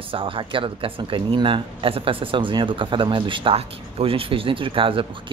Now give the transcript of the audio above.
Pessoal, Raquel da Educação Canina. Essa foi a sessãozinha do Café da Manhã do Stark. Hoje a gente fez dentro de casa porque